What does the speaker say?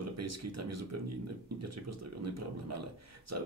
Europejskiej, tam jest zupełnie inaczej postawiony problem, ale cały